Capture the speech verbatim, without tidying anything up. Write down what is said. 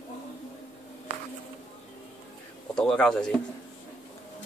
我倒個膠水先。